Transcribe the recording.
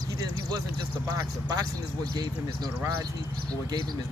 He wasn't just a boxer. Boxing is what gave him his notoriety, what gave him his